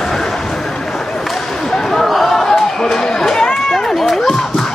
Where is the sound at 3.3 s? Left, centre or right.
Centre.